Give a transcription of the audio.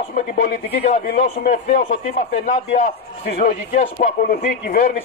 Την πολιτική και να δηλώσουμε ευθέως ότι είμαστε ενάντια στις λογικές που ακολουθεί η κυβέρνηση.